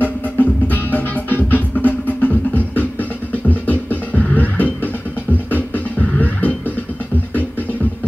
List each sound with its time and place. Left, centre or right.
0.0 s music: left